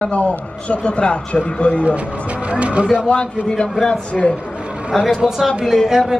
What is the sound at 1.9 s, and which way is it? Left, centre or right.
Speech, right.